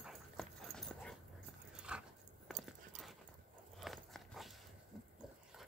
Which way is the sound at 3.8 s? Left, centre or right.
Centre.